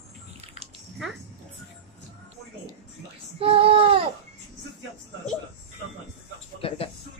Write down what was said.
Ha? Dekat, dekat.